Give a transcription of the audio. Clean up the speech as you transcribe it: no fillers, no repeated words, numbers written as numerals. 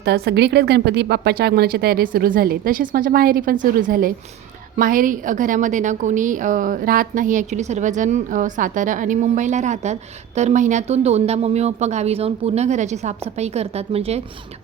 तर सगळीकडेच गणपती बाप्पाच्या आगमनाची तयारी सुरू झाली, तसेच माझ्या माहेरी पण सुरू झाले. माहेरी घरामध्ये ना कोणी राहत नाही ॲक्च्युली, सर्वजण सातारा आणि मुंबईला राहतात. तर महिन्यातून दोनदा मम्मी पप्पा गावी जाऊन पूर्ण घराची साफसफाई करतात. म्हणजे.